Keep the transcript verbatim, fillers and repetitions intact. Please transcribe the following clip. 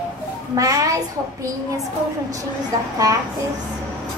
Mais roupinhas, conjuntinhos da Carter's.